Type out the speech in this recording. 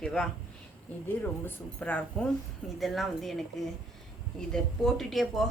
ஓகேவா? இது ரொம்ப சூப்பராக இருக்கும். இதெல்லாம் வந்து எனக்கு இதை போட்டுகிட்டே போக.